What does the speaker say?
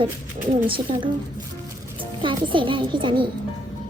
หนุ่มชิคาโก การ์ดพิเศษได้พี่จานี่